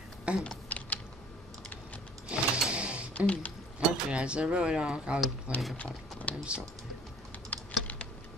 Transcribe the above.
Okay, guys, I really don't know how to play the parkour. I'm sorry.